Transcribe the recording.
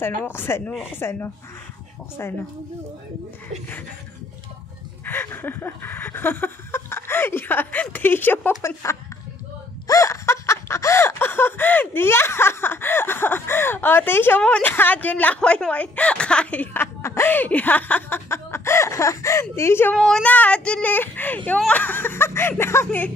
Buksan mo, buksan mo, buksan mo. Buksan mo. Yeah, tissue muna. Yeah. Oh, tissue muna at yung laway mo ay kaya. Yeah. Tissue muna at yung.